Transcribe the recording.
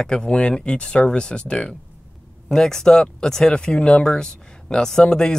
Of when each service is due. Next up, let's hit a few numbers. Now, some of these